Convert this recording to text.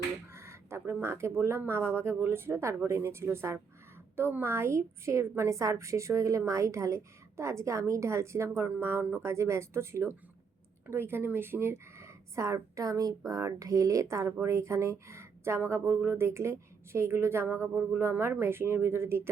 তারপরে মাকে বললাম, মা বাবাকে বলেছিল, তারপরে এনেছিল সার্ফ। তো মাই সে মানে সার্ফ শেষ হয়ে গেলে মাই ঢালে, তো আজকে আমিই ঢালছিলাম, কারণ মা অন্য কাজে ব্যস্ত ছিল। তো এইখানে মেশিনের সার্ফটা আমি ঢেলে তারপরে এখানে জামা কাপড়গুলো দেখলে সেইগুলো জামা কাপড়গুলো আমার মেশিনের ভিতরে দিতে।